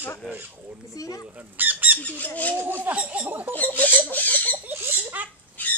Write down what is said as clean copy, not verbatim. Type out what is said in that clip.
You see that? You do that.